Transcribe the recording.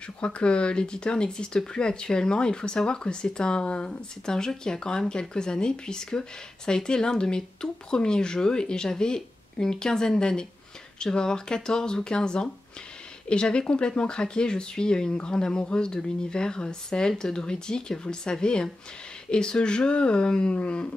Je crois que l'éditeur n'existe plus actuellement. Il faut savoir que c'est un jeu qui a quand même quelques années, puisque ça a été l'un de mes tout premiers jeux et j'avais une quinzaine d'années. Je devais avoir 14 ou 15 ans. Et j'avais complètement craqué, je suis une grande amoureuse de l'univers celte, druidique, vous le savez. Et ce jeu